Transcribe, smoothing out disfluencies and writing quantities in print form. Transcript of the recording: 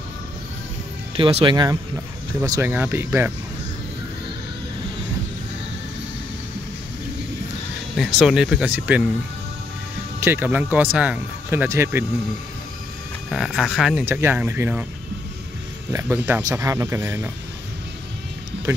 ຖືວ່າສວຍງາມເນາະ ຖືວ່າສວຍງາມໄປອີກແບບ. ນີ້ ໂຊນນີ້ເພິ່ນກໍຊິເປັນເຂດກຳລັງກໍ່ສ້າງ ເພິ່ນອາດຈະເຮັດເປັນອາຄານຫຍັງຈັກຢ່າງນະພີ່ນ້ອງ ແລະ ເບິ່ງຕາມສະພາບນຳກັນເລີຍເນາະ. ເພິ່ນ